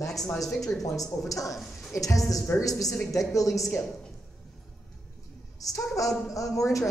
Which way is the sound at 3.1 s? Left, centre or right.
Left.